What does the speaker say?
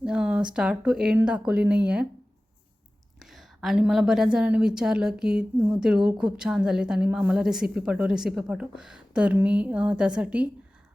Start to end दाखवली नाही आहे. आणि मला बऱ्याच जणांनी विचारलं की तिळगुळ खूप छान झालेत आणि आम्हाला रेसिपी पाठव, रेसिपी पाठव. तर मी त्यासाठी.